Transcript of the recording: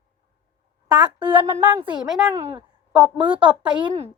ตักเตือนมันมั่งสิไม่นั่งตบมือตบตีน